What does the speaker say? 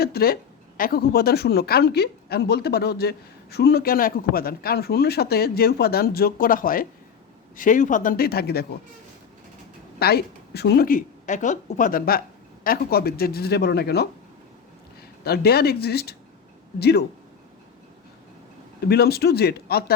ক্ষেত্রে একক উপাদান শূন্য। কারণ কি? এখন বলতে পারো যে শূন্য কেন একক উপাদান? কারণ শূন্যের সাথে যে উপাদান যোগ করা হয় সেই উপাদানটাই থাকে। দেখো, তাই শূন্য কি একক উপাদান বা একক অভেদ, যেটা বলো না কেন। তার there exist zero belongs to Z, অর্থাৎ।